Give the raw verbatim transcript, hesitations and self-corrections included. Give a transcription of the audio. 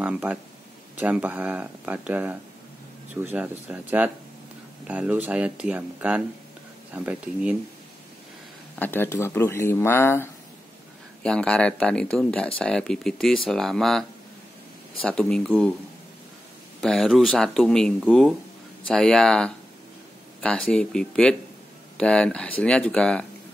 Empat jam pada suhu seratus derajat. Lalu saya diamkan sampai dingin. Ada dua puluh lima yang karetan itu ndak saya bibiti selama satu minggu. Baru satu minggu saya kasih bibit dan hasilnya juga.